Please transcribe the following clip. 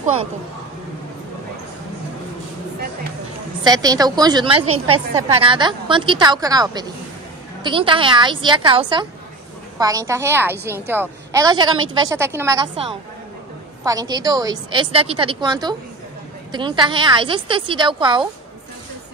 Quanto? 70 o conjunto, mas vende peça separada. Quanto que tá o cropped? R$ 30 e a calça? R$ 40, gente, ó. Ela geralmente veste até que numeração? 42. Esse daqui tá de quanto? R$ 30. Esse tecido é o qual?